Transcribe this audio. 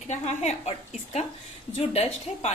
रहा है और इसका जो डस्ट है।